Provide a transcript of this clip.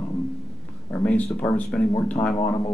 Our maintenance department's spending more time on them.